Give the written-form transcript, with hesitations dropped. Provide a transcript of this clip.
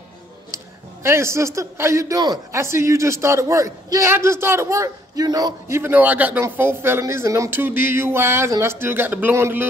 Hey, sister, how you doing? I see you just started work. Yeah, I just started work. You know, even though I got them 4 felonies and them 2 DUIs and I still got the blowing the little